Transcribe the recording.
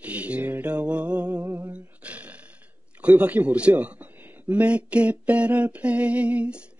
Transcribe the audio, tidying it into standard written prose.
Heal the world. 거기밖에 모르죠? Make it better place.